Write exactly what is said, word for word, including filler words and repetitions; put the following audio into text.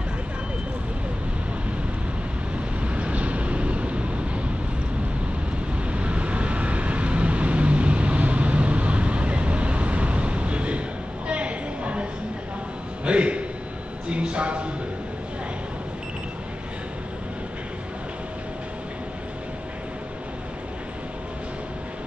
就这台。对，这台的新的高可以，金沙鸡腿。对。